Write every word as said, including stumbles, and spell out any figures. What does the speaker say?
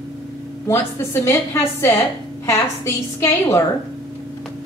Once the cement has set, pass the scaler.